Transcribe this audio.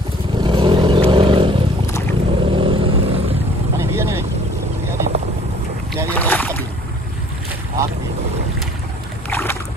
Ani, iya ni. Iya ni. Iya, iya, iya, tabi. Oke.